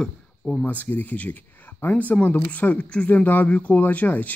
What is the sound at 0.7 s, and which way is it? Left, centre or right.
Speech, left.